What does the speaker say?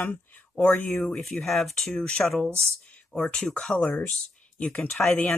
Or if you have two shuttles or two colors, you can tie the